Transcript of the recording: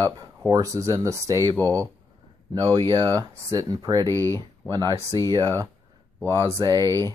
Horses in the Stable, Know Ya, Sittin' Pretty, When I See Ya, Blase,